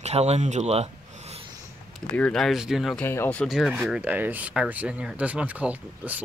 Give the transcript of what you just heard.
Calendula. The beard iris is doing okay. Also, dear beard iris in here. This one's called the